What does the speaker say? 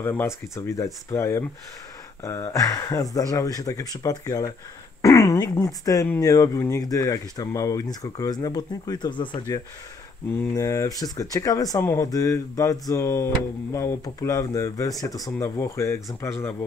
Maski, co widać sprayem. Zdarzały się takie przypadki, ale nikt nic z tym nie robił nigdy, jakieś tam małe ognisko korozji na błotniku i to w zasadzie wszystko. Ciekawe samochody, bardzo mało popularne wersje to są na Włochy, egzemplarze na Włochy.